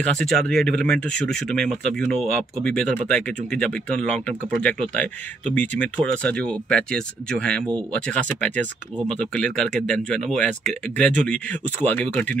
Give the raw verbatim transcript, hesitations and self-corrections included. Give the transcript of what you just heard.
खासी चल रही है डेवलपमेंट। शुरू शुरू में मतलब you know आपको भी बेहतर पता है कि चूंकि जब इतना लॉन्ग टर्म का प्रोजेक्ट होता है तो बीच में थोड़ा सा जो पैचेस जो हैं वो अच्छे खासे पैचेस वो मतलब क्लियर करके then जो है ना वो एज ग्रेजुअली उसको आगे भी कंटिन्यू।